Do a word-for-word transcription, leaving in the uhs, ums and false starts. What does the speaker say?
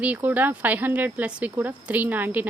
ఇవి కూడా five hundred ప్లస్వి కూడా త్రీ నైంటీ.